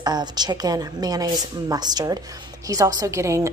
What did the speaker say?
Of chicken, mayonnaise, mustard. He's also getting